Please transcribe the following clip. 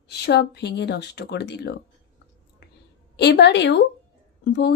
সব ভেঙে নষ্ট করে দিল। এবারেও বউ।